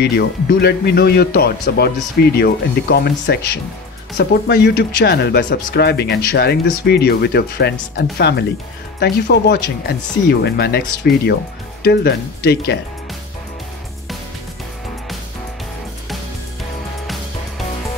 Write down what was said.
Video. Do let me know your thoughts about this video in the comment section. Support my YouTube channel by subscribing and sharing this video with your friends and family. Thank you for watching and see you in my next video. Till then, take care.